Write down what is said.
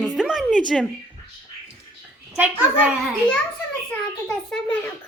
Değil mi anneciğim? Çok güzel. Biliyor musunuz arkadaşlar, ben